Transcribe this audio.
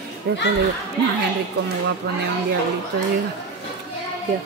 Después le digo, no, Henry, ¿cómo va a poner un diablito? Digo,